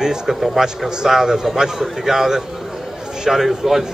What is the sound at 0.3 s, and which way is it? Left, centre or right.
Speech, centre.